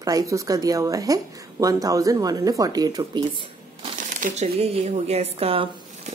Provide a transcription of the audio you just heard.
Price उसका दिया हुआ है 1148 रुपीज। तो चलिए ये हो गया इसका।